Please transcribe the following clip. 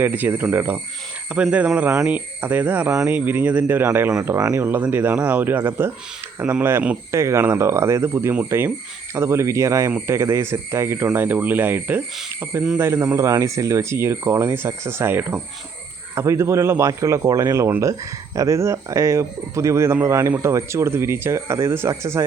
ആയിട്ട് ചെയ്തിട്ടുണ്ട് കേട്ടോ. അപ്പോൾ എന്തായാലും നമ്മൾ റാണി, അതായത് ആ റാണി വിരിഞ്ഞതിന്റെ ഒരു അടയാളമാണ് കേട്ടോ. റാണി ഉള്ളതിന്റെ ഇതാണ് ആ ഒരു അകത്ത് നമ്മളെ മുട്ടയൊക്കെ കാണുന്നുണ്ടോ. അതായത് പുതിയ മുട്ടയും അതുപോലെ വിരിയാറായ മുട്ടയൊക്കെ ദേ സെറ്റാക്കിയിട്ടുണ്ട് അതിന്റെ ഉള്ളിലായിട്ട്. അപ്പോൾ എന്തായാലും നമ്മൾ റാണി സെല്ല് വെച്ച് ഈ ഒരു കോളനി സക്സസ് ആയി കേട്ടോ. അപ്പോൾ ഇതുപോലുള്ള ബാക്കിയുള്ള കോളനികളുമുണ്ട്. അതായത് പുതിയ പുതിയ നമ്മൾ റാണി മുട്ട വെച്ച് കൊടുത്ത് വിരിയിച്ച, അതായത് സക്സസ് ആയ.